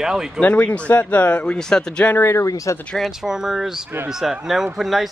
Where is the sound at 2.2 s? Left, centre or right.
Left.